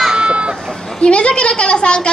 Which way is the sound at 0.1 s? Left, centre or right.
Right.